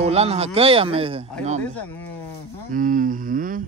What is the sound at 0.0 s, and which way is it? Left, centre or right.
Speech, right.